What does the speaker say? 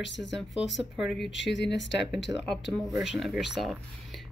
Is in full support of you choosing to step into the optimal version of yourself.